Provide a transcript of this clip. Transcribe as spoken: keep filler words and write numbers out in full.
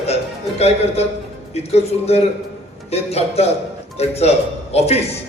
तर काय करतात, इतकं सुंदर हे थाटतात त्यांचं ऑफिस.